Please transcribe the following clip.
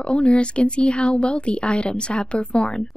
Owners can see how well the items have performed.